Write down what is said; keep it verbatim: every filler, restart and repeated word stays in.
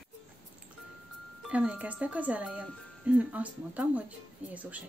Emlékeztek, az elején azt mondtam, hogy Jézus egy